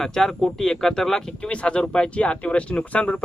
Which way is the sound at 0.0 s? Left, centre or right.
Centre.